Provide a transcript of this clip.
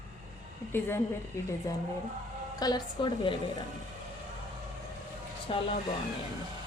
ఈ డిజైన్ వేరు, ఈ డిజైన్ వేరు, కలర్స్ కూడా వేరే వేరు అండి. చాలా బాగున్నాయండి.